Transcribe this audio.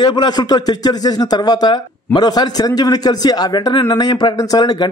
శ్రేయోభిలాషులతో చర్చలు చేసిన తర్వాత మరోసారి చిరంజీవిని కలిసి ఆ వెంటనే నిర్ణయం ప్రకటించాలని.